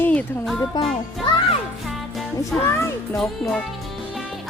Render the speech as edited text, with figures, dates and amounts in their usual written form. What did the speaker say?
อยู่ทางนี้หรือเปล่า ไม่ใช่ นกนก